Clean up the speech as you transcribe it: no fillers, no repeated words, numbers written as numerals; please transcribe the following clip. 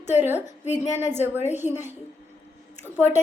उत्तरं विज्ञानाजवळही नाही. पोटा.